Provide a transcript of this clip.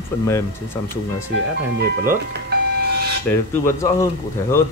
Phần mềm trên Samsung Galaxy S20 Plus. Để được tư vấn rõ hơn, cụ thể hơn.